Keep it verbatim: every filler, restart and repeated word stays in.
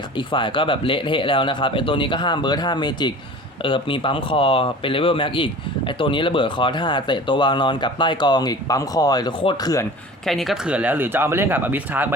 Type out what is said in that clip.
อีกฝ่ายก็แบบเละเทะแล้วนะครับไอตัวนี้ก็ห้าม burst ห้าม magic เออมีปั๊มคอเป็น level max อีก ไอตัวนี้ระเบิดคอห้าเตะตัววางนอนกับใต้กองอีกปั๊มคออีกโคตรเถื่อน แค่นี้ก็เถื่อนแล้วหรือจะเอามาเล่นกับอบิสทาร์